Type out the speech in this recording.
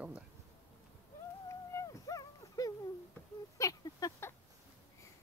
Kom där.